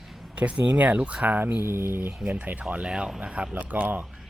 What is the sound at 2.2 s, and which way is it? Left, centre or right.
Speech, right.